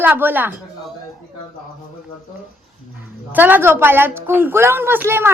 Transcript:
बोला बोला, चला झोपायला. कुंकू लावून बसले.